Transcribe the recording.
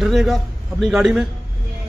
बैठने का अपनी गाड़ी में।